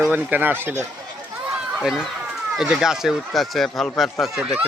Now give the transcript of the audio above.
কেন আসছিল, তাই না? এই যে গাছে উঠতেছে, ফল পাড়তাছে, দেখে।